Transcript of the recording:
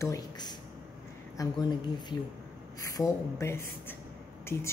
TOEICs. I'm gonna give you 4 best.